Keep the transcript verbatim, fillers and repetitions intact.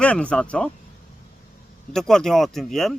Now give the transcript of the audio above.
Wiem za co. Dokładnie o tym wiem.